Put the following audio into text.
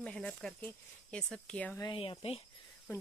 मेहनत करके ये सब किया हुआ है यहाँ पे।